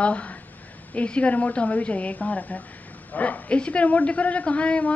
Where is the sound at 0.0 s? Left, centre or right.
Left.